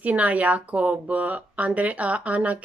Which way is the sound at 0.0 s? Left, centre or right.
Right.